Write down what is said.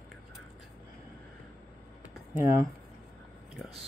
You know? Yes.